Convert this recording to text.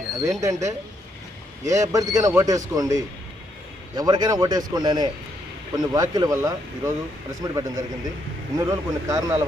అవేంటంటే, ఏ అభ్యర్థికైనా ఓటేసుకోండి, ఎవరికైనా ఓటేసుకోండి అనే కొన్ని వ్యాఖ్యల వల్ల ఈరోజు ప్రెస్ మీట్ పెట్టడం జరిగింది. ఇన్ని రోజులు కొన్ని కారణాల.